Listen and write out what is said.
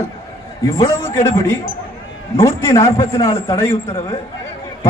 இவ்வளவு கெடுபிடி, 144 தடை உத்தரவு.